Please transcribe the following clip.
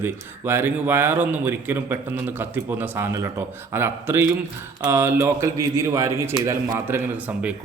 വയറൊന്നും ഒരിക്കലും പെട്ടെന്നൊന്നും കത്തിപ്പോകുന്ന സാധനമല്ല കേട്ടോ. അത് അത്രയും ലോക്കൽ രീതിയിൽ വയറിങ് ചെയ്താൽ മാത്രമേ അങ്ങനെ സംഭവിക്കുള്ളൂ.